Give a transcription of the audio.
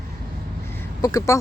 Поки.